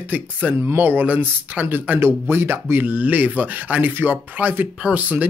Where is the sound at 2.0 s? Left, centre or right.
Right.